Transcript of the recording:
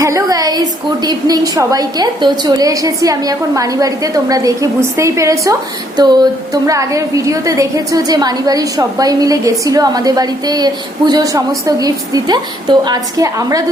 Hello guys, good evening সবাইকে। তো চলে এসেছি আমি এখন মানিবাড়িতে, তোমরা দেখে বুঝতেই পেরেছো। তো তোমরা আগের ভিডিওতে দেখেছো যে মানিবাড়ির সবাই মিলে গেছিল আমাদের বাড়িতে পুজোর সমস্ত গিফটস দিতে। তো আজকে আমরা